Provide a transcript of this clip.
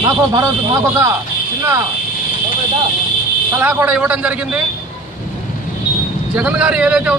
మాకొక చిన్న సలహా కూడా ఇవ్వడం జరిగింది. జగన్ గారు ఏదైతే